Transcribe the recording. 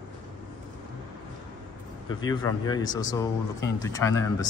The view from here is also looking into China Embassy.